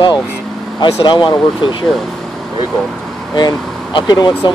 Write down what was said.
Else. I said I want to work for the sheriff. Very cool. And I could have went somewhere.